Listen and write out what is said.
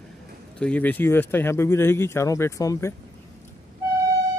तो ये वैसी व्यवस्था यहाँ पे भी रहेगी चारों प्लेटफॉर्म पे।